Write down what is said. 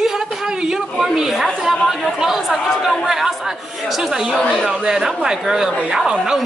You have to have your uniform, you have to have all your clothes. Like, what you gonna wear outside? She was like, you don't need all that. I'm like, girl, well, y'all don't know.